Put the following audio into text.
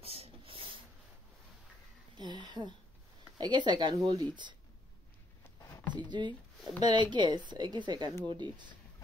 I guess I can hold it. Sijui, but I guess I can hold it.